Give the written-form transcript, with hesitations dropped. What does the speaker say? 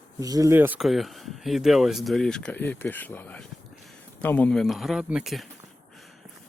Железкою. Йде ось доріжка і пішла далі. Там он виноградники.